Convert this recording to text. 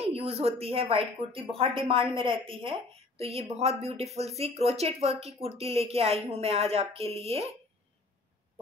Use होती है। White kurti बहुत डिमांड में रहती है, तो ये बहुत ब्यूटीफुल सी क्रोचेट वर्क की कुर्ती लेके आई हूँ मैं आज आपके लिए।